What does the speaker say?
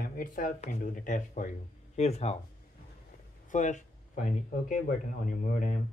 Itself can do the test for you. Here's how. First, find the OK button on your modem.